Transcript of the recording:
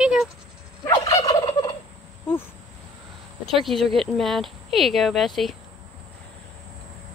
Here you go. Oof. The turkeys are getting mad. Here you go, Bessie.